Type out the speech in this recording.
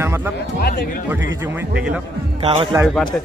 मतलब उठिकी छु मुई, देखिल। कागज लाबी पारते।